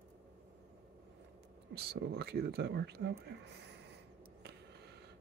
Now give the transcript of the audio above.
I'm so lucky that that worked that way.